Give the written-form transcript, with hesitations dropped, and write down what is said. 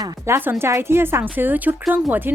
และสนใจที่จะสั่งซื้อชุดเครื่องหัวที่